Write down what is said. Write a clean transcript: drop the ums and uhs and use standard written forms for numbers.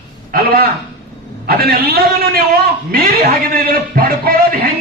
ಅಲ್ವಾ? ಅದನ್ನೆಲ್ಲದನ್ನು ನೀವು ಮೀರಿ ಹಾಗಿದ್ರೆ ಇದನ್ನು ಪಡ್ಕೊಳ್ಳೋದು ಹೆಂಗ?